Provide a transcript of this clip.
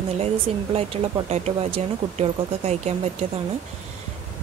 ഇത് സിമ്പിളായിട്ടുള്ള പൊട്ടാറ്റോ ബാജിയാണ്, കുട്ടികൾക്കൊക്കെ കഴിക്കാൻ പറ്റിയതാണ്.